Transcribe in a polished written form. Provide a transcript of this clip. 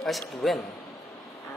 I said when.